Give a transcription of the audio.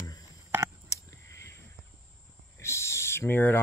Smear it